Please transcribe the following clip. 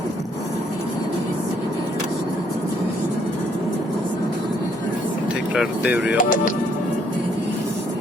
Tekrar devreye alalım.